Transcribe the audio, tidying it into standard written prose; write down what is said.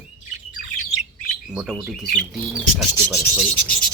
মোটামুটি কিছু ডিম থাকতে পারে, সরি।